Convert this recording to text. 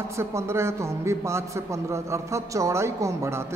से 15 है तो हम भी 5 से 15, अर्थात चौड़ाई को हम बढ़ाते।